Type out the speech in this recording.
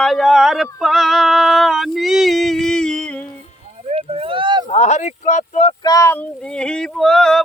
মায়ার পানি, আর কত কান্দিব।